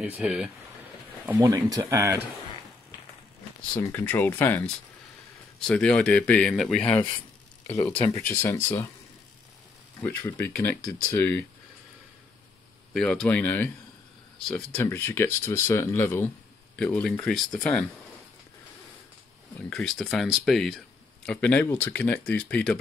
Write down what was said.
Is here, I'm wanting to add some controlled fans. So the idea being that we have a little temperature sensor which would be connected to the Arduino. So if the temperature gets to a certain level, it will increase the fan, increase the fan speed. I've been able to connect these